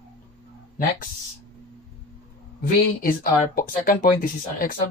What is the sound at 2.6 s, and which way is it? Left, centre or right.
Speech, left.